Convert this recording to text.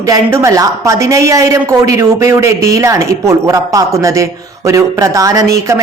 രണ്ടുമല്ല, 15,000 കോടി രൂപയുടെ ഡീലാണ് ഇപ്പോൾ ഉറപ്പാക്കുന്നത്. ഒരു പ്രധാന നീക്കം.